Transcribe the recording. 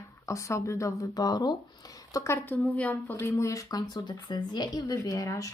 osoby do wyboru, to karty mówią, podejmujesz w końcu decyzję i wybierasz.